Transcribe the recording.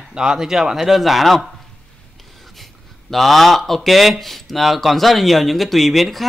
Đó, thấy chưa, bạn thấy đơn giản không? Đó, ok. Còn rất là nhiều những cái tùy biến khác.